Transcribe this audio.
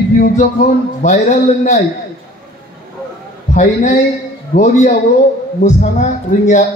Video jokhon viral wngnai, phainai Goria o mwsana rwngya.